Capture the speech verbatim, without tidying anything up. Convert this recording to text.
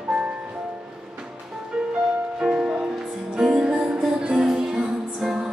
在你冷的地方坐。